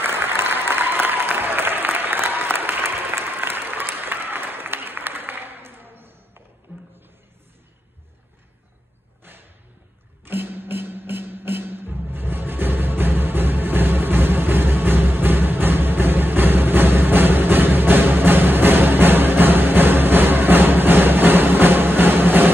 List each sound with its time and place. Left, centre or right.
0.0 s applause: right
6.7 s a sound: right
10.2 s music: right